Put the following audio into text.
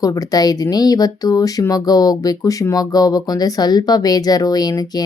ಬಿಡ್ತಾ ಇದ್ದೀನಿ. ಇವತ್ತು ಶಿವಮೊಗ್ಗ ಹೋಗಬೇಕು. ಶಿವಮೊಗ್ಗ ಹೋಗ್ಬೇಕು ಅಂದರೆ ಸ್ವಲ್ಪ ಬೇಜಾರು. ಏನಕ್ಕೆ?